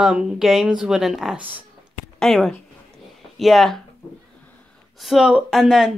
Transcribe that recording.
Games with an S. Anyway, yeah. So, and then